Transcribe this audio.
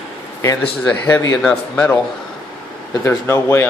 And this is a heavy enough metal that there's no way